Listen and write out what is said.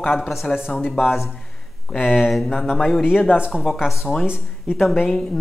Para a seleção de base na maioria das convocações e também.